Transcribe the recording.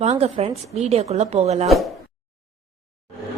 வாங்க ஃப்ரெண்ட்ஸ், வீடியோக்குள்ளே போகலாம்.